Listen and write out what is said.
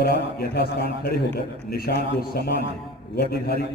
दौरान यथास्थान खड़े होकर निशान को सम्मान दें। वर्दीधारी।